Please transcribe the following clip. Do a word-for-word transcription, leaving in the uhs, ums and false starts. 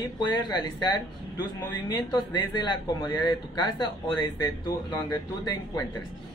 Y puedes realizar tus movimientos desde la comodidad de tu casa o desde tu, donde tú te encuentres.